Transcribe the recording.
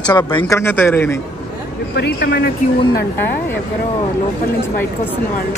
చాలా భయంకరంగా తయారైనాయి. విపరీతమైన క్యూ ఉందంట, ఎవరో లోపల నుంచి బయటకు వస్తున్న వాళ్ళు.